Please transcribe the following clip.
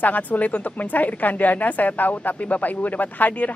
Sangat sulit untuk mencairkan dana, saya tahu, tapi Bapak Ibu dapat hadir.